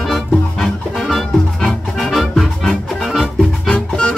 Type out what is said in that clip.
(no speech)